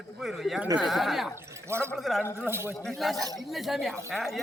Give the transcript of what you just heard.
போயிரும். ஏன்னா உடம்புல இருக்கிற அணுக்கெல்லாம் போச்சு. இல்ல சாமியா.